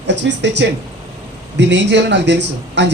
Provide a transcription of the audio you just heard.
లక్ష్మీస్ తెచ్చేయండి, దీన్ని ఏం చేయాలో నాకు తెలుసు అని.